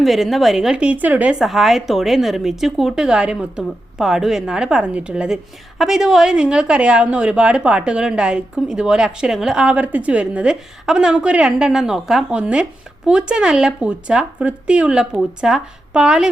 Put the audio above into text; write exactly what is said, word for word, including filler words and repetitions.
വരുന്ന വരികൾ ടീച്ചറുടെ സഹായത്തോടെ നിർമ്മിച്ച് കൂട്ടുകാരുമൊത്തു പാടൂ എന്നാണ് പറഞ്ഞിട്ടുള്ളത്. അപ്പോൾ ഇതുപോലെ നിങ്ങൾക്കറിയാവുന്ന ഒരുപാട് പാട്ടുകളുണ്ടായിരിക്കും ഇതുപോലെ അക്ഷരങ്ങൾ ആവർത്തിച്ചു വരുന്നത്. അപ്പോൾ നമുക്കൊരു രണ്ടെണ്ണം നോക്കാം. ഒന്ന്, പൂച്ച നല്ല പൂച്ച, വൃത്തിയുള്ള പൂച്ച, പാല്.